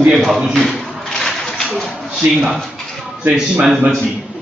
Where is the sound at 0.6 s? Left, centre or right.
Centre.